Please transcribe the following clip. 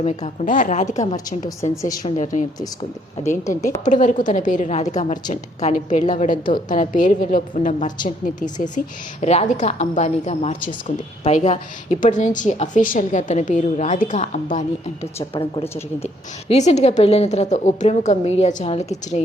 కాకుండా Radhika merchant sensational నిర్ణయం తీసుకుంది. అదేంటంటే అప్పటి వరకు తన పేరు రాధికా మర్చెంట్, కానీ పెళ్ళవడంతో తన పేరులో ఉన్న మర్చెంట్ ని తీసేసి రాధికా అంబానీగా మార్చేసుకుంది. పైగా ఇప్పటి నుంచి అఫీషియల్ గా తన పేరు రాధికా అంబానీ అంటూ చెప్పడం కూడా జరిగింది. రీసెంట్ గా పెళ్ళైన తర్వాత ఓ ప్రముఖ మీడియా ఛానల్కి ఇచ్చిన